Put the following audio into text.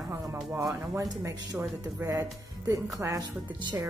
Hung on my wall, and I wanted to make sure that the red didn't clash with the chair.